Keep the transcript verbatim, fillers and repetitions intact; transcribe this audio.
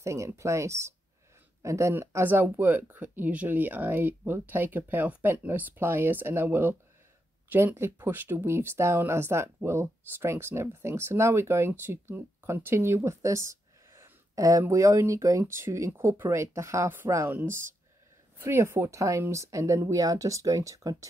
Thing in place. And then as I work, usually I will take a pair of bent nose pliers and I will gently push the weaves down, as that will strengthen everything. So now we're going to continue with this. Um, we're only going to incorporate the half rounds three or four times, and then we are just going to continue.